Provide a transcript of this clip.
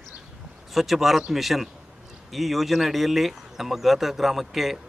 Swachh Bharat mission ಈ ಯೋಜನೆ ಅಡಿಯಲ್ಲಿ ನಮ್ಮ ಗಳತಗಾ ಗ್ರಾಮಕ್ಕೆ.